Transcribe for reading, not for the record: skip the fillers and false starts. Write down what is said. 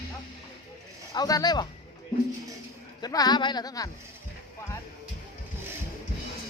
เอากันเลยบ่ ขึ้นมาหาไผล่ะทั้งหัน